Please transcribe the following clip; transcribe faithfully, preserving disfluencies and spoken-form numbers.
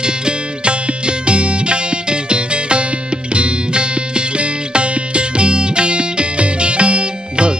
(no speech)